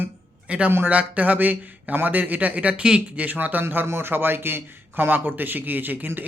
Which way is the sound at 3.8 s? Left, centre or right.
Right.